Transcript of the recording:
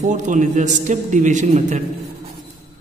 Fourth one is the step deviation method.